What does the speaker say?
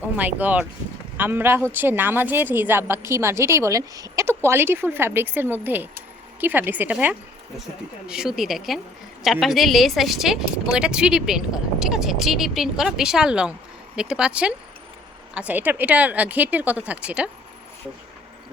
ও মাই god, আমরা হচ্ছে নামাজের হিজাব বা খিমার যেটাই বলেন, এত কোয়ালিটিফুল ফ্যাব্রিক্সের মধ্যে। কি ফ্যাব্রিক্স এটা ভাইয়া? সুতি। সুতি। দেখেন চারপাশ দিয়ে লেস আসছে এবং এটা 3D print করা, ঠিক আছে? 3D print করা, বিশাল লং, দেখতে পাচ্ছেন। আচ্ছা, এটার ঘেটের কত থাকছে এটা?